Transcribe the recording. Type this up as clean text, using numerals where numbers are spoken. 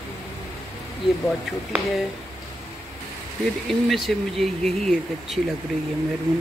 ये बहुत छोटी है। फिर इनमें से मुझे यही एक अच्छी लग रही है, मैरून।